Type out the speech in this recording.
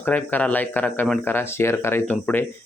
Subscribe करा, like करा, comment करा, शेअर करा इथून पुढे.